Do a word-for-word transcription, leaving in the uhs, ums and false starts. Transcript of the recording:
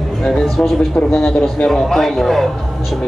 E, Więc może być porównana do rozmiaru atomu, czy.